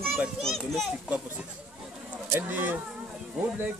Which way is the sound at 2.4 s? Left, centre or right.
Right.